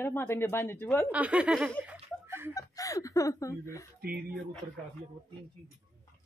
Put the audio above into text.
माता ने बांध चुआ। टिहरी और उत्तरकाशी, वो तीन चीज।